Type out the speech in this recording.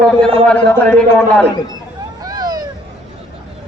వారి జత రెడీగా ఉండాలి.